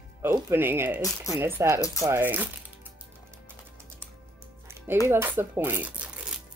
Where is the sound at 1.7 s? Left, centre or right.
Centre.